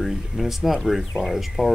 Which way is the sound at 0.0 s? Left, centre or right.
Centre.